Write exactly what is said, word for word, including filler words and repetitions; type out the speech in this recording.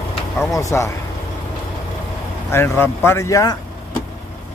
Vamos a, a enrampar ya.